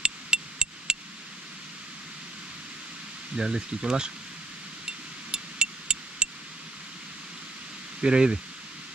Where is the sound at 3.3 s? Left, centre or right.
Centre.